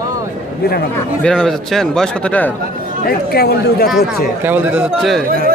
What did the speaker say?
92 যাচ্ছেন। বয়স কতটা? কেবল দুই দাঁত হচ্ছে। কেবল দিতে হচ্ছে।